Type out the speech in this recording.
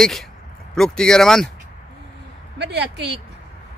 Pluk de göra man? มะเดื่อกรีก.